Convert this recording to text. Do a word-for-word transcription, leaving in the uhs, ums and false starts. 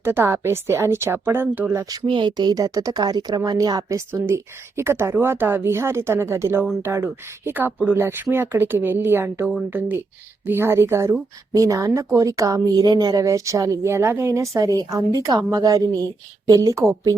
దత్తత ఆపేస్తే అని చెప్పడంతో లక్ష్మి అయితే ఈ దత్తత కార్యక్రమాన్ని ఆపేస్తుంది. ఇక తరువాత విహారి తన గదిలో ఉంటాడు. ఇక అప్పుడు లక్ష్మి అక్కడికి వెళ్ళి అంటూ ఉంటుంది, విహారి గారు, మీ నాన్న కోరిక మీరే నెరవేర్చాలి. ఎలాగైనా సరే అంబిక అమ్మగారిని పెళ్లికి ఒప్పించాలి.